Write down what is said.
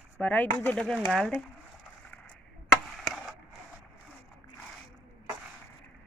भराई दूजे डब्बे में घाल दे।